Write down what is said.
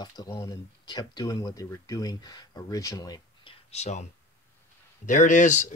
Left alone and kept doing what they were doing originally. So there it is.